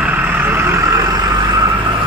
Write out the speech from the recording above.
(no speech)